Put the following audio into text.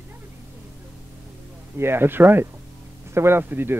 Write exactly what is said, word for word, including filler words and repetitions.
Yeah. That's right. So what else did you do?